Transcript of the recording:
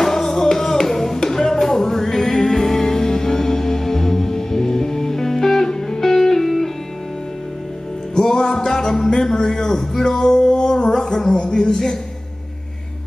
Oh, memory. Oh, I've got a memory of good old rock and roll music.